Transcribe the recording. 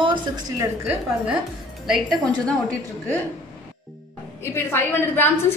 460 இருக்குது பாருங்கள். லைட்டாக கொஞ்சம் தான் ஒட்டிகிட்டு இருக்கு. இப்போ இது 500 கிராம்ஸ்னு.